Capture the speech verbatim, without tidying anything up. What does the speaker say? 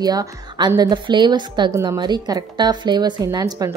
அந்தந்த ஃப்ளேவர்ஸ்க்கு தகுந்த மாதிரி கரெக்டாக ஃப்ளேவர்ஸ் என்ஹான்ஸ் பண்ணுற.